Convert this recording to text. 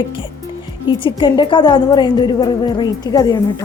ഈ ചിക്കന്റെ കഥ എന്ന് പറയുന്നത് ഒരു വെറൈറ്റി കഥയാണ് കേട്ടോ.